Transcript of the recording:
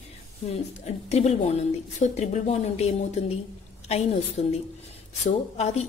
Triple bond ఉంది. So triple bond ఉంటే ఏమవుతుంది? ఐన్ వస్తుంది. సో అది.